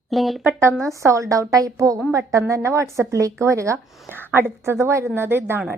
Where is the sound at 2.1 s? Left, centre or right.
Right.